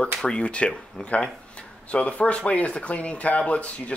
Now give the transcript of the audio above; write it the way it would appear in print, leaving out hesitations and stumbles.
Work for you too, okay? So the first way is the cleaning tablets. You just